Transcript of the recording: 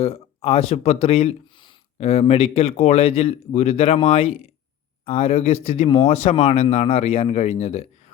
ആശുപത്രിയിൽ, മെഡിക്കൽ കോളേജിൽ ഗുരുതരമായി ആരോഗ്യസ്ഥിതി മോശമാണെന്നാണ് അറിയാൻ കഴിഞ്ഞത്.